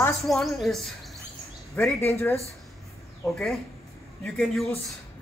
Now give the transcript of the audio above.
Last one is very dangerous. Okay, you can use